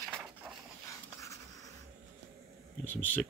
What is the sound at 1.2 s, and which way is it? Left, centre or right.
Writing, centre.